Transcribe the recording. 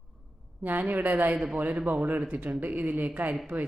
ഞാനിവിടെ ഇതാ ഇതുപോലെ ഒരു ബൗൾ എടുത്തിട്ടുണ്ട്. ഇതിലേക്ക് അരിപ്പ്.